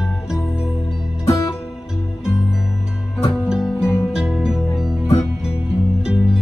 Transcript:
(no speech)